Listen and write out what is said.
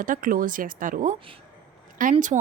Close చేస్తారు. And.